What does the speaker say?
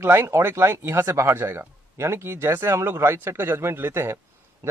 Line और एक line यहाँ से बाहर जाएगा, यानी कि जैसे हम लोग राइट साइड का जजमेंट लेते हैं।